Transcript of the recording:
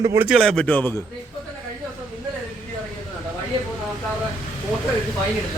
പൊളിച്ചു കളയാൻ പറ്റുമോ നമുക്ക്? ഇപ്പൊ തന്നെ കഴിഞ്ഞ ദിവസം ഇന്നലെ ഒരു വീഡിയോ ഇറങ്ങിയതുണ്ട്, വഴിയെ പോകുന്ന ആൾക്കാരുടെ ഫോട്ടോ എടുത്ത് ഫൈൻ ഇടില്ല.